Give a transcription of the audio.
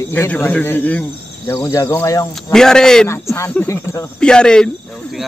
Nggak dipeduliin. Jagung-jagung ayong. Biarin. Gitu. Biarin.